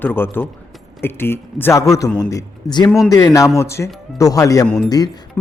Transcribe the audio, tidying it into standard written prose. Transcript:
অন্তর্গত একটি জাগ্রত মন্দির, যে মন্দিরের নাম হচ্ছে দোহালিয়া মন্দির।